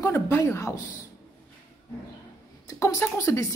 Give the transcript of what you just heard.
Gonna buy a house. C'est comme ça qu'on se décide.